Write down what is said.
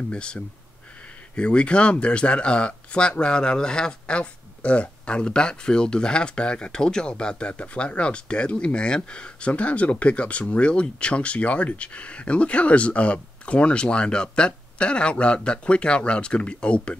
Miss him. Here we come. There's that flat route out of the out of the backfield to the halfback. I told y'all about that. That flat route's deadly, man. Sometimes it'll pick up some real chunks of yardage. And look how his corners lined up. That out route, that quick out route's going to be open.